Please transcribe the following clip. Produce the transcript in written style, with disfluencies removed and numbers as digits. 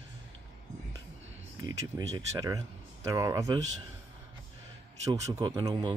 YouTube Music, etc. There are others. It's also got the normal